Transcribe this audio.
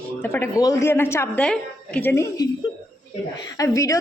তারপর একটা গোল দিয়ে না চাপ দেয় কি জানি। আমি ভিডিও।